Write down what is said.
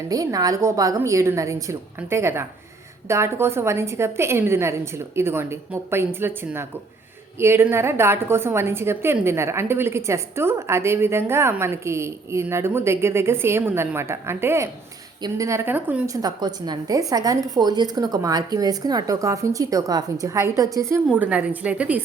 అండి. నాలుగో భాగం 7.5 ఇంచులు అంతే కదా. డాట్ కోసం 1 ఇంచు కప్పితే 8.5 ఇంచులు. ఇదిగోండి 30 ఇంచులు వచ్చింది నాకు. 7.5 డాట్ కోసం 1 ఇంచు కప్పితే 8.5. అంటే వీళ్ళకి చెస్ట్ అదేవిధంగా మనకి ఈ నడుము దగ్గర దగ్గర సేమ్ ఉందన్నమాట. అంటే 8.5 కన్నా కొంచెం తక్కువ వచ్చింది అంతే. సగానికి ఫోల్డ్ చేసుకుని ఒక మార్కింగ్ వేసుకుని అటు ఒక హాఫ్ ఇంచు ఇటు ఒక half inch, height వచ్చేసి 3.5 ఇంచులు అయితే.